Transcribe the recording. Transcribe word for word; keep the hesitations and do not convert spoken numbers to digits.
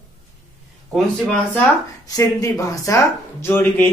कौन सी भाषा? सिंधी भाषा जोड़ी गई।